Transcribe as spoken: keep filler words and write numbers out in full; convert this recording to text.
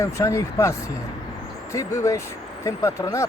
Ełczanie ich pasję. Ty byłeś tym patronatem.